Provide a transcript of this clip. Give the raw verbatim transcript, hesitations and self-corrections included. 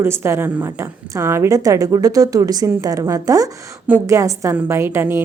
తుడుస్తారనమాట. ఆవిడ తడిగుడ్డతో తుడిసిన తర్వాత ముగ్గేస్తాను బయట. నేను.